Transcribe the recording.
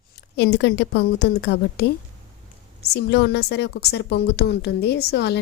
ఎందుకంటే పొంగుతుంది కాబట్టి. సిమ్లో ఉన్నా సరే ఒక్కొక్కసారి పొంగుతూ ఉంటుంది. సో అలా.